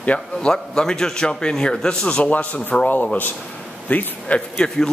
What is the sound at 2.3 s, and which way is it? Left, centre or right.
Speech, left.